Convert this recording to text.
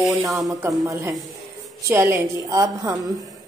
नामुकम्मल हैं। चलें जी, अब हम।